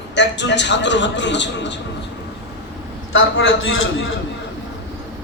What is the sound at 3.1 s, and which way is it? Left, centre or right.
Speech, left.